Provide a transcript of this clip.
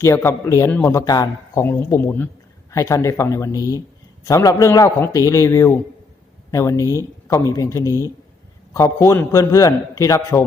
กี่ยวกับเหรียญมนต์ประการของหลวงปู่หมุน ให้ท่านได้ฟังในวันนี้สำหรับเรื่องเล่าของตีรีวิว ในวันนี้ก็มีเพียงเท่านี้ ขอบคุณเพื่อนๆที่รับชม